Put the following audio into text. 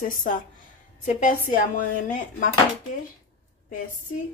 Se sa. Se pèsi a mwen renmen. M ap mete pèsi.